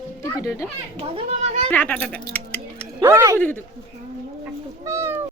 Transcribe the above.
টিভিটা।